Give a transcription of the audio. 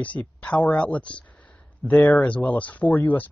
AC power outlets there, as well as 4 USB.